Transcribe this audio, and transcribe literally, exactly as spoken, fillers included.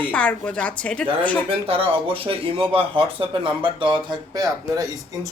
পার গজ। আচ্ছা, এটা যারা নেবেন তারা অবশ্যই ইমো বা হোয়াটসঅ্যাপে নাম্বার দেওয়া থাকবে, আপনারা স্ক্রিন।